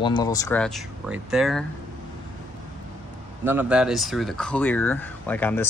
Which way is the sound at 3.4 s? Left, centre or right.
Centre.